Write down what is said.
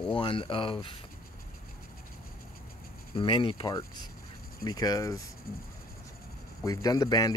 One of many parts, because we've done the banding.